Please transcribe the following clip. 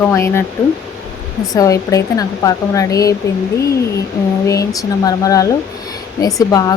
అయినట్టు. సో ఇప్పుడైతే నాకు పాకం రెడీ అయిపోయింది. వేయించిన మరమరాలు వేసి బాగా.